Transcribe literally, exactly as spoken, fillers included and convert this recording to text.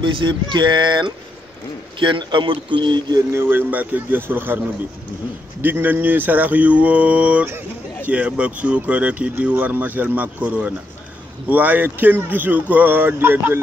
Bisib teen kenn amut ku ñuy génne way Mbàkke gëstul xarnu bi. Dig nañ ñuy sarax yu wóor, ceeb ak suukar ak di war masel mag corona, waaye kenn gisu ko dégg.